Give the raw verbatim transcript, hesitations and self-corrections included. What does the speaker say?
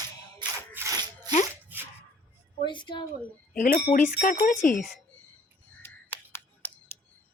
হ্যাঁ, পরিষ্কার করলাম। এগুলো পরিষ্কার করেছিস?